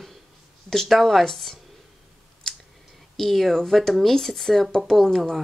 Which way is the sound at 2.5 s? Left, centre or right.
Centre.